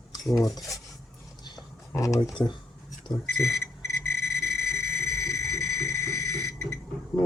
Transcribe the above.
От. Давайте. Так, це. Ну,